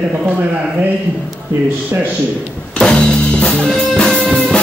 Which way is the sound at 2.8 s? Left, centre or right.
Centre.